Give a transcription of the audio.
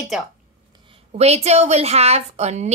Waiter will have a